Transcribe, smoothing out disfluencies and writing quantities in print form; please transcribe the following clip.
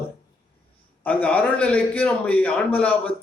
அந்த அருள்நிலைக்கு நம்மை ஆன்மலாபத்தை.